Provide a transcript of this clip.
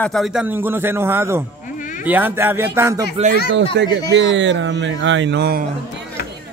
Hasta ahorita ninguno se ha enojado. Y antes había tanto pleito, usted que viérame. Ay, no.